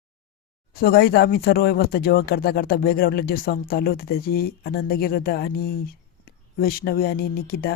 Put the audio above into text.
So guys, आम्ही सर्व मस्त जेवण करता करता बॅकग्राऊंडला जे सॉन्ग चालू होतं त्याची आनंद घेत होता आणि वैष्णवी आणि निकिता.